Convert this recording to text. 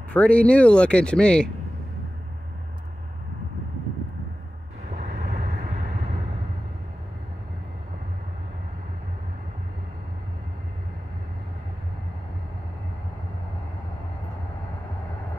Pretty new looking to me.